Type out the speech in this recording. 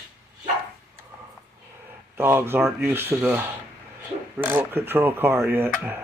Dogs aren't used to the remote control car yet.